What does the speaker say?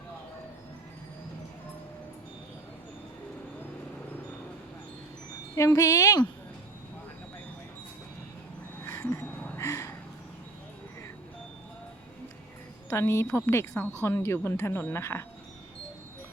ยังพิง ตอนนี้พบเด็กสองคนอยู่บนถนนนะคะ